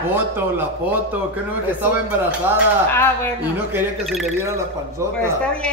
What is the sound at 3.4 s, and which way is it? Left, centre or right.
Speech, centre.